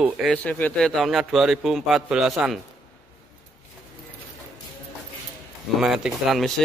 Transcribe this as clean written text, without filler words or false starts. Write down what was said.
ECVT tahunnya 2014-an. Matic transmisi.